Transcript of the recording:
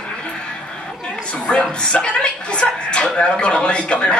Some ribs. Gonna make you sweat. Gonna make a